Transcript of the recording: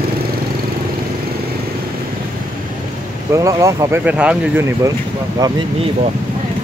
เบิ่งลองเข้าไปถามอยู่นี่เบิ่งว่ามีบ่